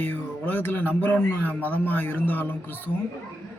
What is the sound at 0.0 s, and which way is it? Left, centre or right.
Speech, left.